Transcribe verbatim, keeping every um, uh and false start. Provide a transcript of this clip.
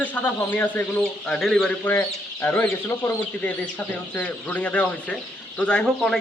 সাদা ফার্মি আছে, এগুলো ডেলিভারি পরে রয়ে গেছিলো, পরবর্তীতে এদের সাথে হচ্ছে ব্রুডিংয়ে দেওয়া হয়েছে। তো যাই হোক, অনেক।